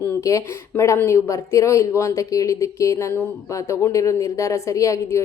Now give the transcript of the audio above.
Madam ನೀವು ಬರ್ತೀರೋ ಇಲ್ವೋ ಅಂತ ಕೇಳಿದ್ದಕ್ಕೆ ನಾನು ತೊಗೊಂಡಿರೋ ನಿರ್ಧಾರ ಸರಿಯಾಗಿದೆಯೋ.